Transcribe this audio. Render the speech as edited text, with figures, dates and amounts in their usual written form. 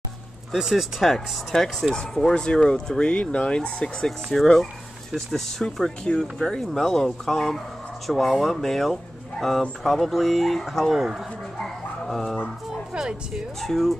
This is Tex. Tex is 403-9660. Just a super cute, very mellow, calm Chihuahua male. Probably, how old? Probably 2. 2.